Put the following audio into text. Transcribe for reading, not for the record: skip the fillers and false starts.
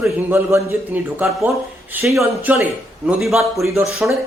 হিঙ্গলগঞ্জে তিনি ঢোকার পর সেই অঞ্চলে নদীবাঁধ পরিদর্শনের।